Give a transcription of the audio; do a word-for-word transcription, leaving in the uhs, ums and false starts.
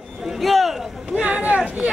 Tiga.